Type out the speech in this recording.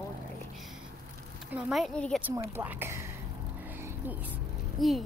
Already. And I might need to get some more black. Yes.